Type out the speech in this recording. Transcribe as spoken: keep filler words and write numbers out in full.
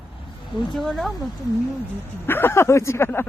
어지간하면 좀 미워지지. 어지간하면.